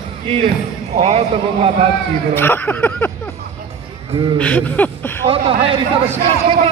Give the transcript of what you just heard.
いいです。おっと、ここはパッチブロック。グーです。おっと、早いスタート。しかしここ。